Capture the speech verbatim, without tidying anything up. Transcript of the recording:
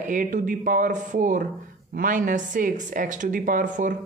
A to the power four minus six x to the power four.